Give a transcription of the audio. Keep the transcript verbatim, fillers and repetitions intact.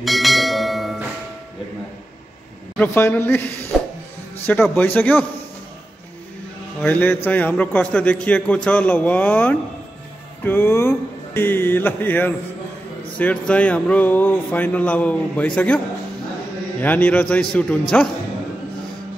र finally setup भइसक्यो। अहिले चाहिँ हाम्रो कस्तो देखिएको छ? ल, वान टू, ल हेर्नु, सेट चाहिँ हाम्रो फाइनल अब भइसक्यो। यहाँनिर चाहिँ सुट हुन्छ।